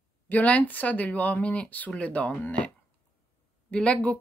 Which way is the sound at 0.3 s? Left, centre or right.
Left.